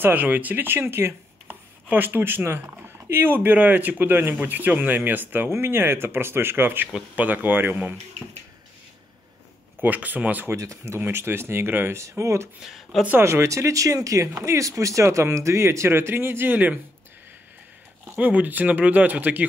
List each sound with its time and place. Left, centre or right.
0.0 s speech: right
0.7 s speech: right
5.5 s speech: right
9.8 s speech: right
10.5 s speech: right
11.0 s speech: right
12.0 s speech: right
12.6 s speech: centre
13.2 s speech: right
16.5 s speech: right
18.0 s speech: right